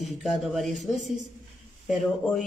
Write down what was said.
Notificado varias veces, pero hoy.